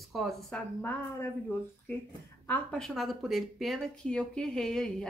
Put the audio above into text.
Viscose, sabe? Maravilhoso. Fiquei apaixonada por ele. Pena que eu que errei aí.